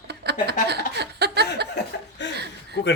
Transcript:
กูก็